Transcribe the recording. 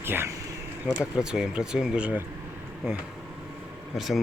Отак працюємо. Працюємо дуже. О, Арсен.